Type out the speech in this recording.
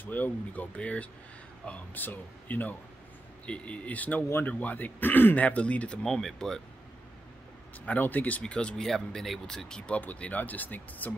Well, Rudy Gobert. So, you know, it's no wonder why they have the lead at the moment, but I don't think it's because we haven't been able to keep up with it. I just think some